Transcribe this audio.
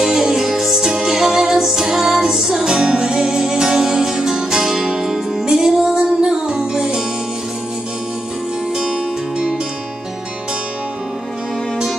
Stuck outside of somewhere in the middle of nowhere.